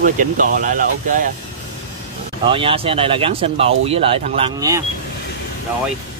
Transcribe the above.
Chỉnh cò lại là ok à. Rồi nha, xe này là gắn sinh bầu với lại thằng lằn nha. Rồi.